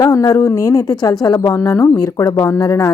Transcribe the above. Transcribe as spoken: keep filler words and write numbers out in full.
ఎలా ఉన్నారు? నేనైతే చాలా చాలా బాగున్నాను. మీరు కూడా బాగున్నారని.